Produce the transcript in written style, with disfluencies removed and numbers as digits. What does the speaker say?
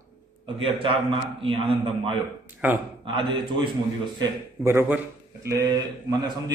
11/4ના અહીંયા આનંદધામમાં આવ્યો. આજે 24મો દિવસ છે. બરોબર. એટલે મને સમજી.